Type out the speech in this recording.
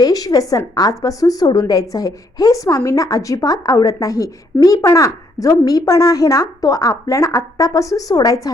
द्वेष व्यसन आजपासून सोडून द्यायचं आहे. हे स्वामींना अजिबात आवडत नाही. मीपणा, जो मीपणा आहे ना, तो आपल्याला आत्तापासून सोडायचा.